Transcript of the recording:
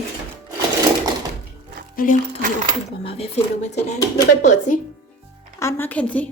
เร็วๆ Toni open Mama, wer findet มันจะได้ลูกไปเปิดสิ Anmachen สิ.